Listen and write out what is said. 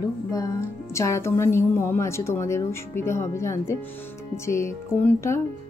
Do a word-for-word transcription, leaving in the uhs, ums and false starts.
বা যারা তোমরা নিউ মম আছো তোমাদেরও সুবিধা হবে জানতে যে কোনটা।